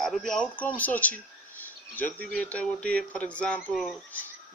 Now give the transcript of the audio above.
ଆର ବି outcomes ଅଛି। ଯଦି ବି ଏଇଟା ଗୋଟିଏ ଫର୍ ଏକ୍ଜାମ୍ପଲ୍।